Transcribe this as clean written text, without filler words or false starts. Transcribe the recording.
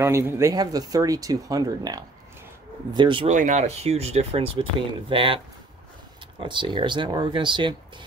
They have the 3200 now. There's really not a huge difference between that. Let's see here. Is that where we're going to see it?